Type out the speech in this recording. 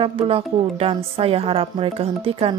Berlaku dan saya harap mereka hentikan.